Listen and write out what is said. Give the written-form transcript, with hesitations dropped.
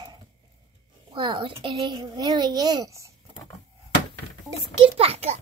Wow, it really is. Let's get back up.